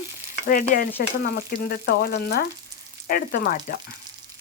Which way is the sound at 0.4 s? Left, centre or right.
Left.